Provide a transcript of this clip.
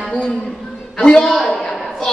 We all